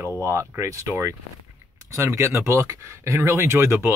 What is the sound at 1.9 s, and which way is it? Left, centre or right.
Speech, right.